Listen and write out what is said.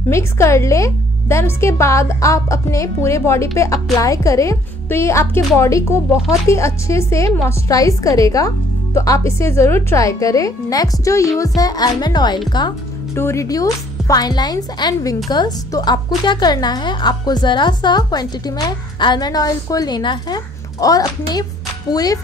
Mix कर लें। Then उसके बाद आप अपने पूरे बॉडी पे अप्लाई करें तो ये आपके बॉडी को बहुत ही अच्छे से मॉइस्चराइज करेगा। तो आप इसे ज़रूर ट्राई करें। नेक्स्ट जो यूज़ है आलमंड ऑयल का, to reduce fine lines and wrinkles. तो आपको क्या करना है, आपको ज़रा सा क्वांटिटी में आलमंड ऑयल को लेना है और अपने पूरे